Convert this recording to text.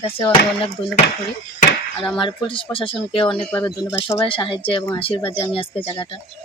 কাছেও আমি অনেক ধন্যবাদ করি, আর আমার পুলিশ প্রশাসনকে অনেকভাবে ধন্যবাদ। সবাই সাহায্যে এবং আশীর্বাদে আমি আজকে জায়গাটা।